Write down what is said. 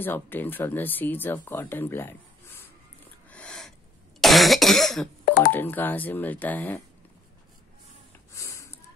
Is obtained from the seeds of cotton plant. Cotton कहाँ से मिलता है?